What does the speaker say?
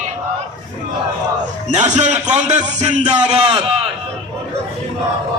National Congress Zindabad.